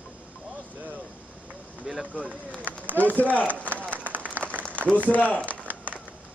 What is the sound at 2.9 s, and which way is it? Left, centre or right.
Speech, left.